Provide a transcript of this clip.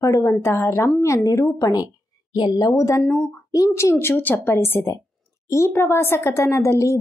ಪಡುವಂತಹ ರಮ್ಯ ನಿರೂಪಣೆ ಎಲ್ಲವುದನ್ನೂ ಇಂಚಿಂಚು ಚಪ್ಪರಿಸಿದೆ. ಈ ಪ್ರವಾಸ ಕಥನದಲ್ಲಿ.